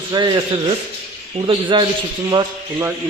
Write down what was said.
Liraya yatırırız. Burada güzel bir çiftim var. Bunlar.